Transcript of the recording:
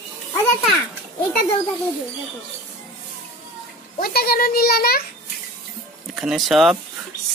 এটা দেউতাকে দিয়ে দেখো, ওইটা কেন নিলা না? এখানে সব।